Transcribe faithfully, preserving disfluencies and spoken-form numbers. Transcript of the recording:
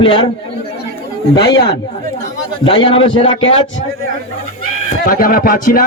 Player Daiyan, Daiyan হবে সেরা catch, তাকে আমরা পাচ্ছি না।